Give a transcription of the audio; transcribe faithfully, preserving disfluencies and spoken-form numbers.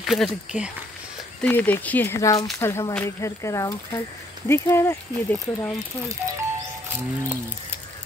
करके। तो ये देखिए रामफल, हमारे घर का रामफल दिख रहा है ना, ये देखो रामफल। हम्म।